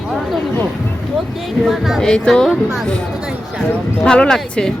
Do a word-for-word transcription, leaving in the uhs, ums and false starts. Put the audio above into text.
এই তো ভালো লাগছে।